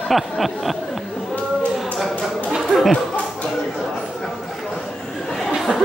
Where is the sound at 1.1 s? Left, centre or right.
Left.